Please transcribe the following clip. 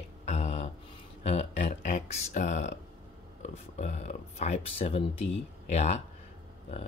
RX 570 ya.